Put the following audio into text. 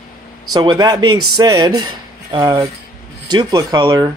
So with that being said, Duplicolor